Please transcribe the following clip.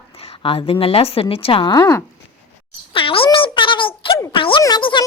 அதுங்கெல்லாம் சொன்னிச்சான், தலைமை பறவைக்கு பயம் அதிகம்.